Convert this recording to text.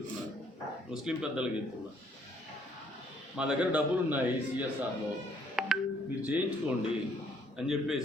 ముస్లిం పెద్దలకు చెప్తున్నా, మా దగ్గర డబ్బులు ఉన్నాయి సిఎస్ఆర్లో, మీరు చేయించుకోండి అని చెప్పేసి.